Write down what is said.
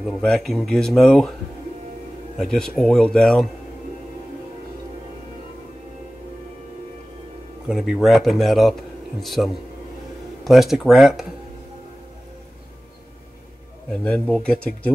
Little vacuum gizmo. I just oiled down. Going to be wrapping that up in some plastic wrap, and then we'll get to